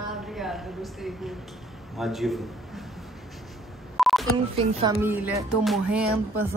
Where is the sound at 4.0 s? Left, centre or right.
Centre.